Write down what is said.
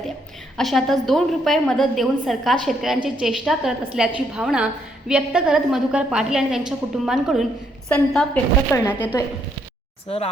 अशातच 2 रुपये मदत देऊन सरकार शेतकऱ्यांची चेष्टा करत असल्याची भावना व्यक्त करत मधुकर पाटील आणि त्यांच्या कुटुंबांकडून संताप व्यक्त करण्यात येतोय. सर.